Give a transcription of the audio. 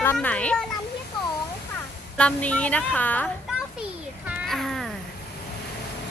ลำไหน เรือลำที่สองค่ะ ลำนี้นะคะ 294ค่ะ อ่า